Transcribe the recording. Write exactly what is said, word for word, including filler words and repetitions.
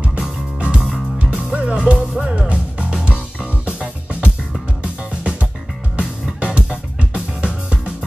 Play that, boy, play that.